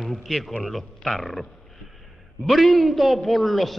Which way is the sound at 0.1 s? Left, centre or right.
Centre.